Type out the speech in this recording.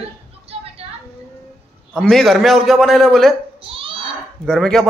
अम्मी, घर में और क्या बनायला बोले? घर में क्या?